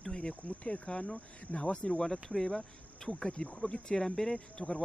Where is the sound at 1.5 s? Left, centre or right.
Left.